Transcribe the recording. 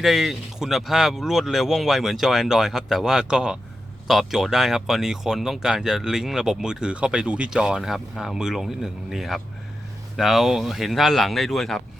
ได้คุณภาพรวดเร็วว่องไวเหมือนจอ Android ครับ แต่ว่าก็ตอบโจทย์ได้ครับกรณีคนต้องการจะลิงก์ระบบมือถือเข้าไปดูที่จอนะครับเอามือลงนิดหนึ่งนี่ครับ แล้วเห็นด้านหลังได้ด้วยครับ